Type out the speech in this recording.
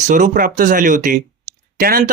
स्वरूप प्राप्त झाले होते. त्यानंतर.